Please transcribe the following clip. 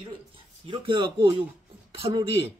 이렇게 해갖고 요 판울이.